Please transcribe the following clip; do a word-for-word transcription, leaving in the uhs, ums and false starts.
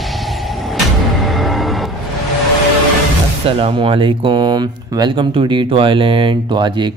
अस्सलामुअलैकुम, welcome to D two island. तो आज एक।